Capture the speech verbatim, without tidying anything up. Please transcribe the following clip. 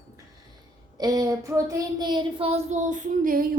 E, protein değeri fazla olsun diye.